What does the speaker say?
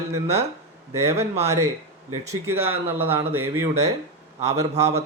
നിന്ന് ദേവന്മാരെ രക്ഷിക്കുക എന്നുള്ളതാണ് ദേവിയുടെ ആവിർഭാവ.